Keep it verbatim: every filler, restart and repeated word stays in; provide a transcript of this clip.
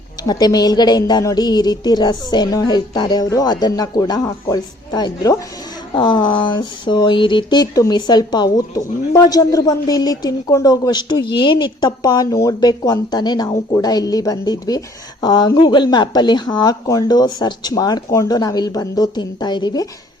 ಮತ್ತು ಮೇಲ್ಗಡೆಯಿಂದ ನೋಡಿ, ಈ ರೀತಿ ರಸ್ ಏನೋ ಹೇಳ್ತಾರೆ ಅವರು, ಅದನ್ನು ಕೂಡ ಹಾಕ್ಕೊಳ್ತಾ ಇದ್ರು. ಸೊ ಈ ರೀತಿ ಇತ್ತು ಮಿಸಲ್ ಪಾವು. ತುಂಬ ಜನರು ಬಂದು ಇಲ್ಲಿ ತಿನ್ಕೊಂಡು ಹೋಗುವಷ್ಟು ಏನಿತ್ತಪ್ಪ ನೋಡಬೇಕು ಅಂತಾನೆ ನಾವು ಕೂಡ ಇಲ್ಲಿ ಬಂದಿದ್ವಿ. ಗೂಗಲ್ ಮ್ಯಾಪಲ್ಲಿ ಹಾಕ್ಕೊಂಡು ಸರ್ಚ್ ಮಾಡಿಕೊಂಡು ನಾವಿಲ್ಲಿ ಬಂದು ತಿಂತಾ ಇದ್ದೀವಿ.